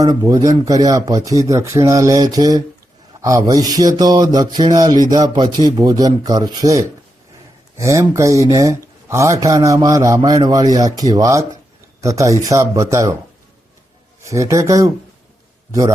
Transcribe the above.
ભોજન કર્યા પછી દક્ષિણા લે છે. આ વૈશ્ય તો દક્ષિણા લીધા પછી ભોજન કરશે. એમ કહીને 8 આનામાં રામાયણવાળી આખી વાત તથા હિસાબ બતાવ્યો. શેઠે કહ્યું, જો.